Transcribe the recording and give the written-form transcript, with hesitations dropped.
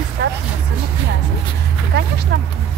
Старшему сыну князя. И, конечно,